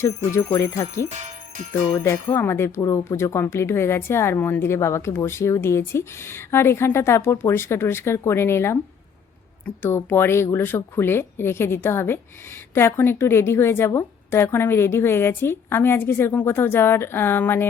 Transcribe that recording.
পুজো করে থাকি। তো দেখো আমাদের পুরো পুজো কমপ্লিট হয়ে গেছে, আর মন্দিরে বাবাকে বসিয়েও দিয়েছি। আর এখানটা তারপর পরিষ্কার টরিষ্কার করে নিলাম। তো পরে এগুলো সব খুলে রেখে দিতে হবে। তো এখন একটু রেডি হয়ে যাব। তো এখন আমি রেডি হয়ে গেছি। আমি আজকে সেরকম কোথাও যাওয়ার মানে।